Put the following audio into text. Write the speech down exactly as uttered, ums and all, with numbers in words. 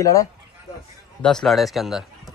लड़ा है, दस लड़ है इसके अंदर।